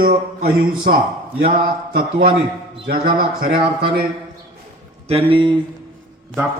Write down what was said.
अहिंसा या तत्वाने जगाला खऱ्या अर्थाने त्यांनी दाखवून.